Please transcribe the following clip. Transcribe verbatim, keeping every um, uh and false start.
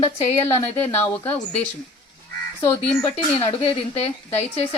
చేయాలనేదే నా ఒక ఉద్దేశం. సో దీన్ని బట్టి నేను అడిగేది ఇంతే, దయచేసి.